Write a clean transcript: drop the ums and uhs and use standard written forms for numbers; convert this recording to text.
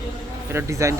এটা ডিজাইন।